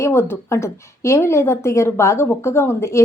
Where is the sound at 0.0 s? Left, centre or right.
Left.